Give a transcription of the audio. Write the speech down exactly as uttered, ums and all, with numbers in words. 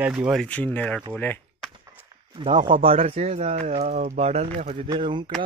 دا دیوار چین دی راټولی. دا خو بارډر چې دا بارډر دی، خو چې دی هم کړه.